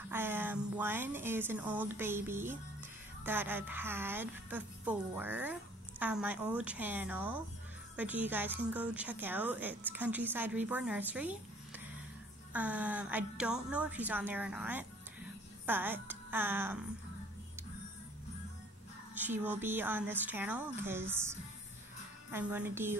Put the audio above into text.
One is an old baby that I've had before on my old channel, which you guys can go check out. It's Countryside Reborn Nursery. I don't know if she's on there or not, but she will be on this channel because I'm going to do